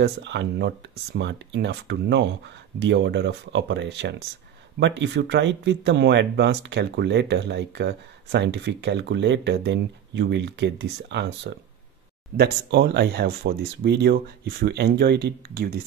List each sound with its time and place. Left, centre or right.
0.0 s speech: right